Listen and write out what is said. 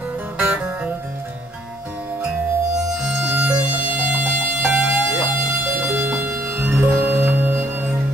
Yeah.